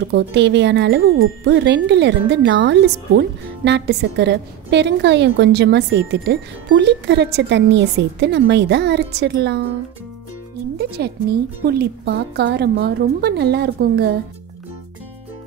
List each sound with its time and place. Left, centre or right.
0.1 s speech: right
11.0 s speech: right